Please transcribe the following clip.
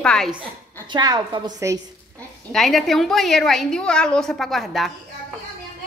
Paz. Tchau pra vocês. Ainda tem um banheiro ainda e a louça pra guardar.